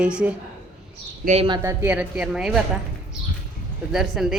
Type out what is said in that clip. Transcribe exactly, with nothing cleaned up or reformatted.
છે. ગઈ માતા અત્યારે અત્યારમાં આવ્યા હતા તો દર્શન દઈ.